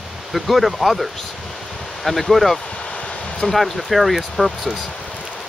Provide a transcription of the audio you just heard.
The good of others and the good of sometimes nefarious purposes.